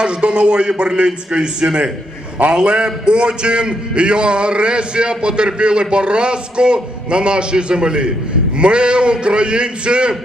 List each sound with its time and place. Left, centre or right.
0.0 s a man's voice: right